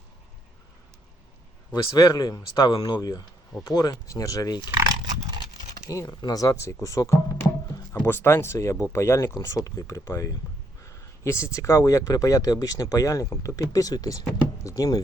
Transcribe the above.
Висверлюємо, ставимо нові опори з нержавейки. І назад цей кусок або станцією, або паяльником соткою припаюємо. Якщо цікаво, як припаяти обичним паяльником, то підписуйтесь, знімемо.